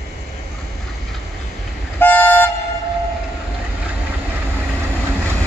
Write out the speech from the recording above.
(no speech)